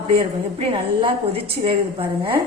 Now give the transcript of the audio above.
அப்படியே இருக்கும். எப்படி நல்லா கொதிச்சு வேகுது பாருங்க.